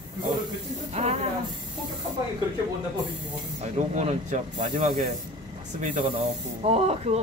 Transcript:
그거를 그 찐투처럼 그냥 폭격 한 방에 그렇게 보내버리고. 아니, 로그원은 진짜 마지막에 다스베이더가 나왔고. 그거.